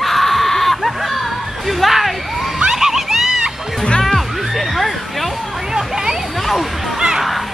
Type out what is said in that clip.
You lied! Ow, this shit hurts, yo. Are you okay? No.